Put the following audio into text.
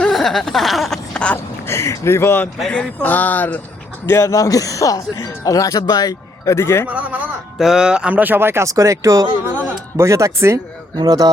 রিপন আর নাম কি? রাশেদ ভাই এদিকে। তো আমরা সবাই কাজ করে একটু বসে থাকছি মূলত।